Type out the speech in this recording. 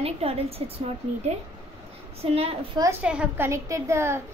Connect or else it's not needed. So now first I have connected the